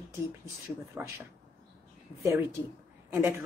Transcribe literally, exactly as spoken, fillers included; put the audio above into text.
Deep history with Russia. Very deep. And that